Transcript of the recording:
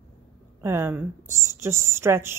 Just stretch